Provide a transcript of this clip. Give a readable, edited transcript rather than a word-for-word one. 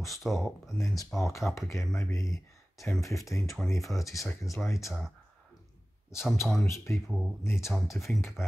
Stop and then spark up again, maybe 10, 15, 20, 30 seconds later. Sometimes people need time to think about.